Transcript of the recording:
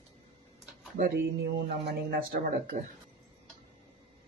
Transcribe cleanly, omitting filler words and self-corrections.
ಬರ್ರಿ ನೀವು ನಮ್ಮ ಮನೆಗೆ ನಾಷ್ಟ ಮಾಡಕ್ಕೆ.